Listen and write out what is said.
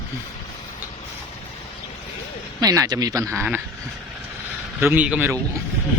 ไม่น่าจะมีปัญหานะ หรือมีก็ไม่รู้